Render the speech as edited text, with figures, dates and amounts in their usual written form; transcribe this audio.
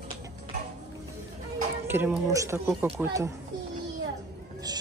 Керима, может, такой какой-то.